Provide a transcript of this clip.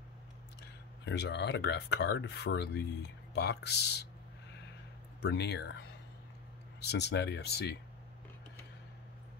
There's our autograph card for the box. Brenier, Cincinnati FC.